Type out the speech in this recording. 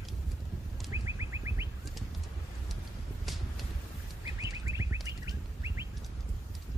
(no speech)